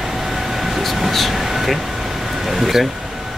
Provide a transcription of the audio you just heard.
This much. Okay. Okay.